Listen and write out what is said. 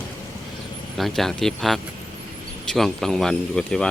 หลังจากที่พัก ช่วงกลางวันอยู่ที่วัด